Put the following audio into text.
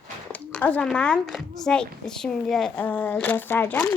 O zaman size şimdi göstereceğim.